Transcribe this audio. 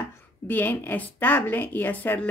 bien estable y hacerle